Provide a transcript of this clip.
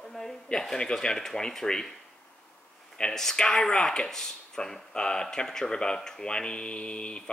Yeah, then it goes down to 23, and it skyrockets from a temperature of about 25.